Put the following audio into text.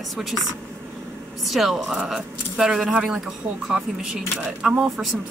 Which is still better than having like a whole coffee machine, but I'm all for